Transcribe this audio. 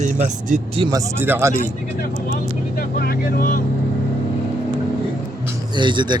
এই মসজিদটি মসজিদ আলী। এই যে।